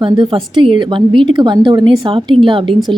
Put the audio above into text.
வந்து ஃபஸ்ட்டு வீட்டுக்கு வந்த உடனே சாப்பிட்டீங்களா அப்படின்னு சொல்லி.